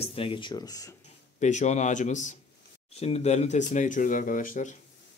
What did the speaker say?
Testine geçiyoruz. 5'e 10 ağacımız. Şimdi delme testine geçiyoruz arkadaşlar.